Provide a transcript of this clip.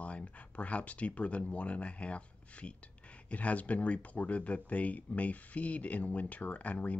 Perhaps deeper than 1.5 feet. It has been reported that they may feed in winter and remain.